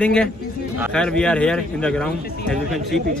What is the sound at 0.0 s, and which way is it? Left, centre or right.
A man's voice, centre.